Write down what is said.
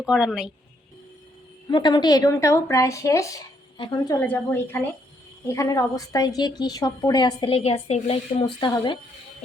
করার নাই। মোটামুটি এই রুমটাও প্রায় শেষ। এখন চলে যাব এখানে। এখানের অবস্থায় যে কি সব পড়ে আছে, লেগে আছে, এগুলো একটু মুছতে হবে।